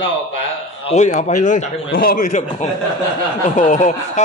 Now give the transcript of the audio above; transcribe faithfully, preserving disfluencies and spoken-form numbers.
เหล้าป๋าเอา โอ้ยเอาไปเลย จัดให้หมดเลย อ๋อไม่ต้องกล่องโอ้โห.